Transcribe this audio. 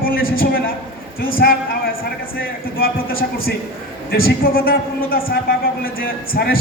বললে শেষ হবে না। শুধু স্যারের কাছে একটু দোয়া প্রত্যাশা করছি যে শিক্ষকতার পূর্ণতা স্যার বারবার বলে যে স্যারের।